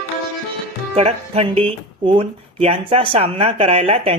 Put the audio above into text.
कडक थंडी, ऊन यांचा सामना करायला.